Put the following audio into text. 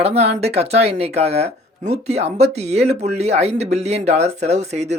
கடந்த ஆண்டு கச்சா எண்ணெய்க்காக 157.5 பில்லியன் டாலர் செலவு செய்து.